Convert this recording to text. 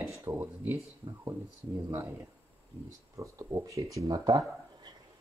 Что вот здесь находится, не знаю я. Есть просто общая темнота.